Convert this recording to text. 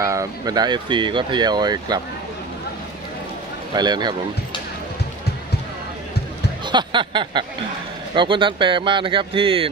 บรรดา FC ก็ทยอยกลับ ไปแล้วนะครับผม ขอบคุณท่านแปรมากนะครับที่